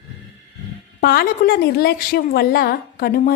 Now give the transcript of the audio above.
పాలకుల నిర్లక్ష్యం వల్ల.